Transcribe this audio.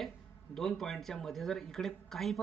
दोन पॉईंटच्या मध्ये जर इकडे काही पण.